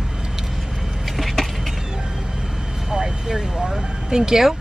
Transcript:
All right, here you are. Thank you.